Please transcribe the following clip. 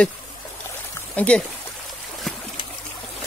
ಅಂಕೆ.